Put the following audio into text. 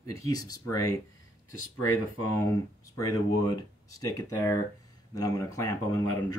adhesive spray to spray the foam, spray the wood, stick it there. Then I'm going to clamp them and let them